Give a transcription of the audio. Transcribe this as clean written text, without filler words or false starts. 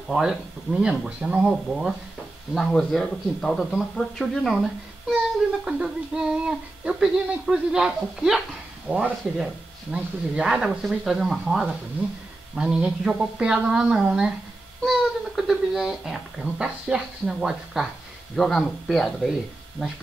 Olha, menino, você não roubou na roseira do quintal da dona Clotilde, não, né? Não, dona Clotilde, eu peguei na encruzilhada. O quê? Olha, querida, na encruzilhada você veio trazer uma rosa pra mim, mas ninguém te jogou pedra lá não, né? Não, dona Clotilde, é porque não tá certo esse negócio de ficar jogando pedra aí nas